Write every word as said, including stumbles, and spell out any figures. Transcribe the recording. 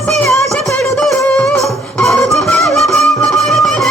ఆశ పెడుదురు. పడుచు పిల్ల.